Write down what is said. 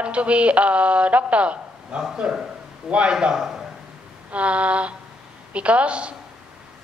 Want to be a doctor. Doctor. Why doctor? Because.